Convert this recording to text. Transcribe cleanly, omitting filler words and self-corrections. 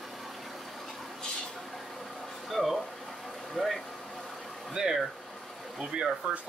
So, right there will be our first